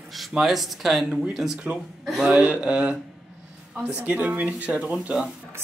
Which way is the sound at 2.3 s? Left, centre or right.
Centre.